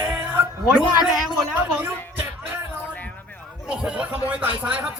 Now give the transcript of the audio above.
โอ้ยหน้าแดงหมดแล้วผม เจ็บแน่นอน โอ้โหขโมยต่อยซ้ายครับ